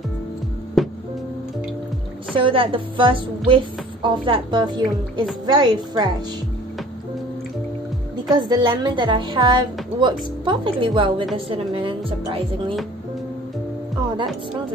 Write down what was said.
So that the first whiff of that perfume is very fresh. Because the lemon that I have works perfectly well with the cinnamon, surprisingly. Oh, that smells